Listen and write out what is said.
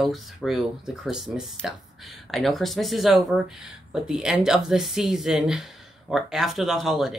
Through the Christmas stuff. I know Christmas is over, but the end of the season or after the holiday.